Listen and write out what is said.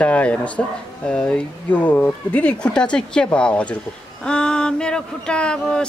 हेर्नुहोस् त, यो दिदी खुट्टा चाहिँ के भयो हजुरको? मेरो खुट्टा अब।